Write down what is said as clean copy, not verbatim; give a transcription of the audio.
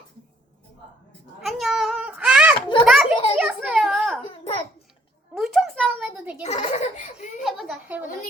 안녕. 아, 나한테 튀었어요. 나 물총 싸움 해도 되겠네. 해보자, 해보자.